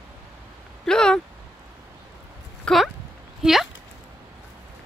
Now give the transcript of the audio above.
Blue. Komm, hier.